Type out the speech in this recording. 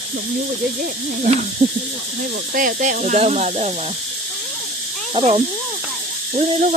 หนมนิ้วก็เยอะแยะไง ไม่บอกแต้วแต้ว เดี๋ยวได้เอามาได้เอามา ครับผม อุ้ยนี่ลูก